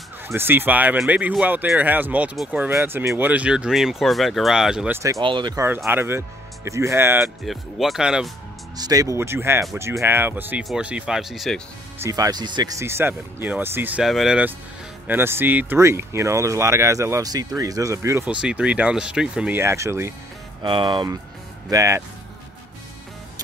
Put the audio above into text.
The C5, and maybe who out there has multiple Corvettes. I mean, what is your dream Corvette garage? And let's take all of the cars out of it. What kind of stable would you have? Would you have a C4, C5, C6, C5, C6, C7? You know, a C7 and a C3. You know, there's a lot of guys that love C3s. There's a beautiful C3 down the street from me, actually, that